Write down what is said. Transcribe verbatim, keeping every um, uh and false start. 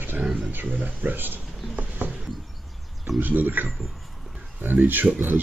Hand and through her left breast. There was another couple, and he'd shot the husband.